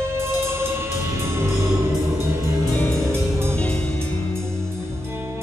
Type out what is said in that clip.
(no speech)